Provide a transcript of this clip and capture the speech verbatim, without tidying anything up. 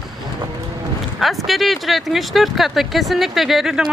Asgari ücretin üç dört katı kesinlikle gerilim.